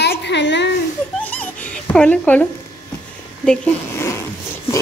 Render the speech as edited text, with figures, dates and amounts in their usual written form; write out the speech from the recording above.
था ना। खोलो खोलो, देखिए।